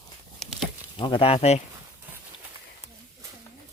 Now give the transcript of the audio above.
เอากระตาใส่